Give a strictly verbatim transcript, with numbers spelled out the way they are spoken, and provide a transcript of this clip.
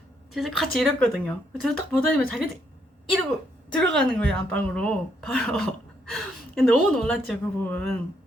그래서 같이 이랬거든요. 저를 딱 보더니 자기도 이러고 들어가는 거예요, 안방으로 바로. 너무 놀랐죠, 그 부분.